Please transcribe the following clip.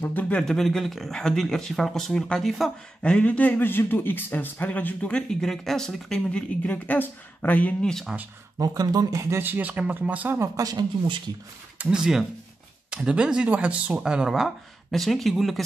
ردوا البال، دابا اللي قال لك حدد الارتفاع القصوي للقذيفه، يعني اللي دائما تجبدوا XS، بحال اللي غتجبدوا غير YS، هذيك القيمة ديال YS راه هي النيت H. Donc كنظن إحداثيات قمة المسار ما بقاش عندي مشكل. مزيان. دابا نزيد واحد السؤال 4 مثلا، كيقول لك.